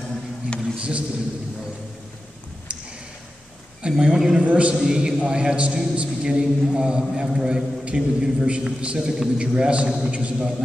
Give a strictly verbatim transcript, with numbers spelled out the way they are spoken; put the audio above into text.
Even existed in the world. At my own university, I had students beginning uh, after I came to the University of the Pacific in the Jurassic, which was about